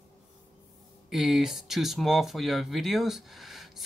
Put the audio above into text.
is too small for your videos.